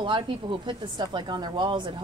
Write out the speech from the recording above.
A lot of people who put this stuff like on their walls at home.